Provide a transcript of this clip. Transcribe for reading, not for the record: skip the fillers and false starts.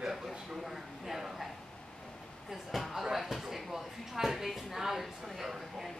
Yeah, let's go to the, Yeah, okay. Cuz otherwise you'll just get, well, if you try to base now, you're just gonna get your hand.